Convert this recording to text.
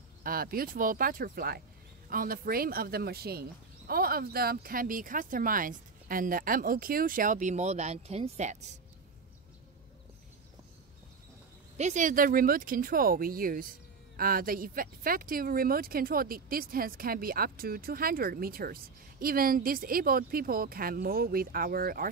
A beautiful butterfly on the frame of the machine. All of them can be customized, and the MOQ shall be more than 10 sets. This is the remote control we use. The effective remote control distance can be up to 200 meters. Even disabled people can move with our